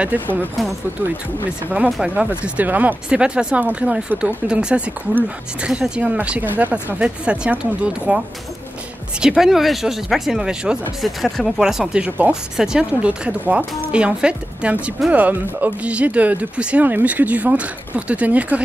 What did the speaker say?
La tête pour me prendre en photo et tout, mais c'est vraiment pas grave parce que c'était pas de façon à rentrer dans les photos, donc ça c'est cool. C'est très fatigant de marcher comme ça parce qu'en fait ça tient ton dos droit, ce qui est pas une mauvaise chose, je dis pas que c'est une mauvaise chose, c'est très très bon pour la santé je pense. Ça tient ton dos très droit et en fait t'es un petit peu obligé de pousser dans les muscles du ventre pour te tenir correctement.